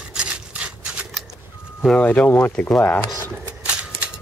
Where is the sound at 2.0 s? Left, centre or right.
Left.